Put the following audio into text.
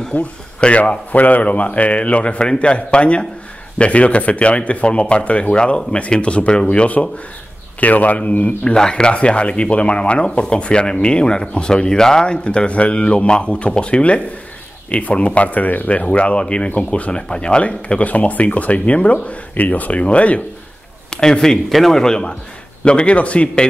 Venga, va, fuera de broma. Lo referente a España, deciros que efectivamente formo parte del jurado, me siento súper orgulloso. Quiero dar las gracias al equipo de Mano a Mano por confiar en mí, una responsabilidad, intentar hacer lo más justo posible, y formo parte del jurado aquí en el concurso en España, ¿vale? Creo que somos 5 o 6 miembros y yo soy uno de ellos. En fin, que no me enrollo más. Lo que quiero sí pedir